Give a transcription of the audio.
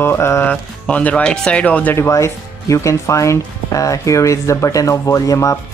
On the right side of the device you can find here is the button of volume up.